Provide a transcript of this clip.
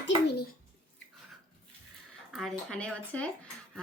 আর এখানে হচ্ছে।